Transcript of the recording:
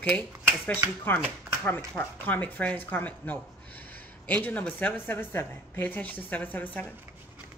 Okay? Especially karmic friends, karmic, no. Angel number 777. Pay attention to 777.